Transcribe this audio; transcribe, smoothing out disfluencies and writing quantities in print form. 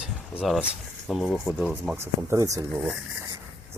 Зараз, ну, ми виходили з Максиком, 30 було.